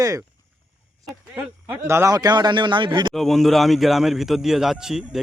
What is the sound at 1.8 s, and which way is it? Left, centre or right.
Speech, right.